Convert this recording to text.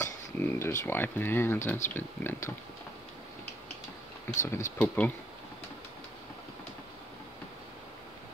Just wiping hands, that's a bit mental. Let's look at this poo-poo.